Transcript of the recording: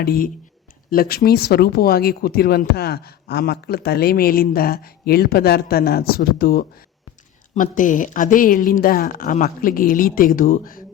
ಮಾಡಿ ಲಕ್ಷ್ಮೀ ಸ್ವರೂಪವಾಗಿ ಕೂತಿರುವಂಥ ಆ ಮಕ್ಕಳ ತಲೆ ಮೇಲಿಂದ ಎಳ್ಳು ಪದಾರ್ಥನ ಸುರಿದು, ಮತ್ತು ಅದೇ ಎಳ್ಳಿಂದ ಆ ಮಕ್ಕಳಿಗೆ ಎಳಿ ತೆಗೆದು.